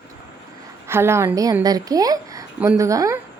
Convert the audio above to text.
Hello అండి అందరికీ. ముందుగా.